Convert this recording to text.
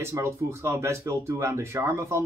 Maar dat voegt gewoon best veel toe aan de charme van